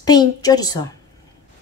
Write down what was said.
스페인 쪼리소.